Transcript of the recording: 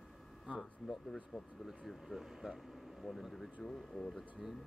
So it's not the responsibility of that one individual or the team.